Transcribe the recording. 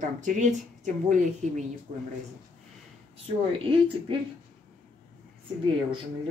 Там тереть, тем более химией ни в коем разе. Все, и теперь себе я уже наливаю.